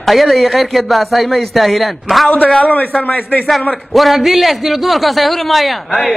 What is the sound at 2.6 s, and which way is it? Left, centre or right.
Speech, left.